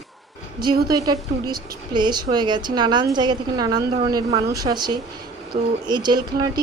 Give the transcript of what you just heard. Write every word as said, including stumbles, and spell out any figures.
যেহেতু এটা tourist place হয়ে গেছে, নানান জায়গা থেকে নানান ধরনের মানুষ আসে, তো এই জেলখানাটি।